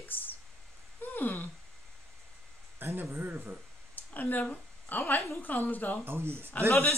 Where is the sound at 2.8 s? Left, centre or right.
Right.